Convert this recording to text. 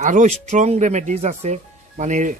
আরও strong remedies আছে, মানে।